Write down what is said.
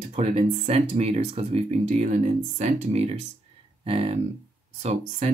To put it in centimeters because we've been dealing in centimeters. So